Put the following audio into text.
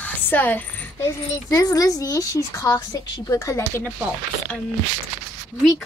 So there's Lizzie. There's Lizzie. She's car sick. She broke her leg in a box. Rico.